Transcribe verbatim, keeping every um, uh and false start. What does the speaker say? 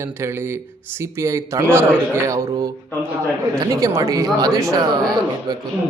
ಅಂತ ಹೇಳಿ C P I Talawar ಅವರಿಗೆ ಅವರು ತನಿಖೆ ಮಾಡಿ ಆದೇಶ ನೀಡಬೇಕು.